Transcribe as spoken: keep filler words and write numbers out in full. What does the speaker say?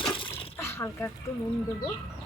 হালকা একটু নুন দেবো।